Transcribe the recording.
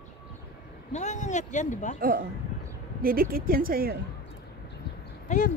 Nangangagat yan, di ba? Oo. Didikit yan sa'yo eh. Ayan.